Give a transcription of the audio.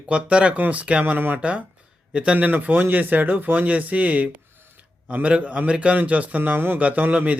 కొత్త రకం స్కామ్ అనమాట. ఇతను నిన్న ఫోన్ చేశాడు. ఫోన్ చేసి అమెరికా నుంచి వస్తున్నాము, గతంలో మీ